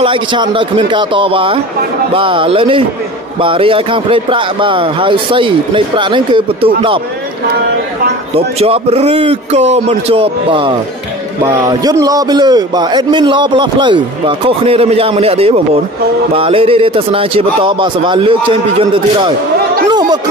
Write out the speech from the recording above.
ឯកច្ឆន្ទដោយគ្មានការតវ៉ា។ បាទ ឥឡូវនេះ បាទ រីឯខាងភ្នែកប្រាក់ បាទ ហៅសីភ្នែកប្រាក់ហ្នឹងគឺបន្ទុ10 ទប់ជាប់ឬក៏មិនជាប់? បាទ យន្តល្អពីលើ បាទ អេដមីនល្អប្រឡោះផ្លូវ បាទ ខុសគ្នាតែម្យ៉ាងម្នាក់ទេបងប្អូន។ បាទ លេរីទស្សនាជាបន្ត បាទ សវ៉ាលើកចេញពីយន្តទៅទៀតហើយនោះមក។